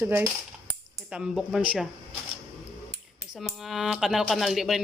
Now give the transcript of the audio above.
Guys, kay tambok man siya. Kay sa mga kanal-kanal di ba?